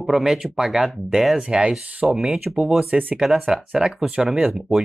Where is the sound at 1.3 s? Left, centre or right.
Centre.